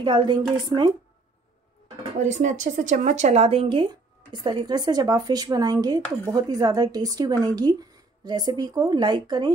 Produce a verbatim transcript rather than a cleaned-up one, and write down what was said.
डाल देंगे इसमें और इसमें अच्छे से चम्मच चला देंगे। इस तरीके से जब आप फ़िश बनाएंगे तो बहुत ही ज़्यादा टेस्टी बनेगी। रेसिपी को लाइक करें।